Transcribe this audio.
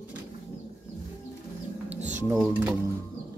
ស្នូលនំ។